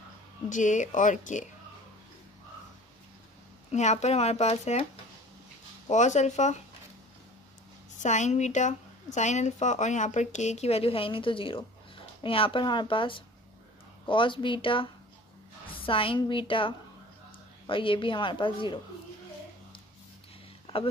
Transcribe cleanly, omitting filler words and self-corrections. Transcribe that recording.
जे और के। यहाँ पर हमारे पास है cos alpha, sine beta, sine alpha और यहाँ पर के की वैल्यू है ही नहीं तो ज़ीरो। और यहाँ पर हमारे पास cos beta, sine beta और ये भी हमारे पास ज़ीरो। अब।